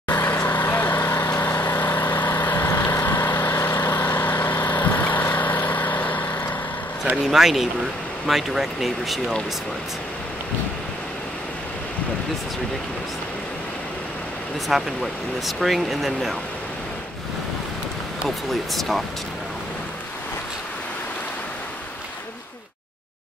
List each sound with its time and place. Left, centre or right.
0.1 s vehicle: left
7.2 s speech: centre
14.7 s speech: centre
18.5 s speech: centre